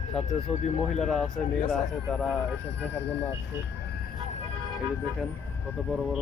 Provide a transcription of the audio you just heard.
সাথে সৌদি মহিলারা আছে, মেয়েরা আছে, তারা এসব দেখার জন্য আসছে। এই যে দেখেন কত বড় বড়।